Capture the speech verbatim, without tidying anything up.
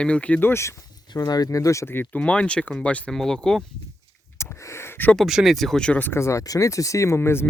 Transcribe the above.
Мілкий дощ, що навіть не дощ, а такий туманчик, он, бачите, молоко. Що по пшениці хочу розказати. Пшеницю сіємо ми з.